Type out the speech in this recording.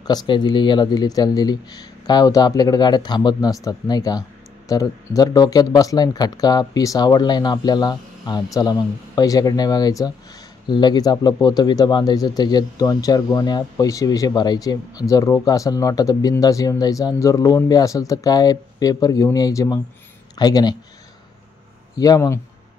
कसं काय दिली, याला दिली, त्याला दिली. काय होतं, आपल्याकडे गाड्या थांबत नसतात नाही का. तर जर डोक्यात बसला आहे ना खटका, पीस आवडला आहे ना आपल्याला, हां चला मग पैशाकडे नाही बघायचं, लगेच आपलं पोतं बितं बांधायचं, त्याच्यात 2-4 गोण्या पैसे बिशे भरायचे. जर रोख असेल नोटा तर बिंदास येऊन जायचं, आणि जर लोन बी असेल तर काय पेपर घेऊन यायचे मग, आहे की नाही. या मग.